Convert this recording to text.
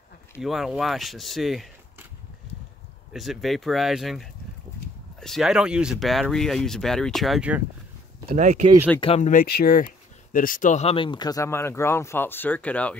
You want to watch to see, is it vaporizing? See, I don't use a battery. I use a battery charger. And I occasionally come to make sure that it's still humming because I'm on a ground fault circuit out